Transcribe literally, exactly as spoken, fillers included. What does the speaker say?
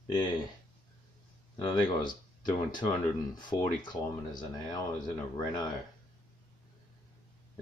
Yeah. And I think I was doing two hundred and forty kilometres an hour. I was in a Renault.